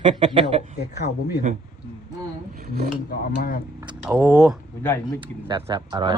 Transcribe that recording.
แนวแกข้าวบ่มีเนาะ มันก็เอามา โอ้ ไม่ได้ไม่กิน แซ่บๆ อร่อย.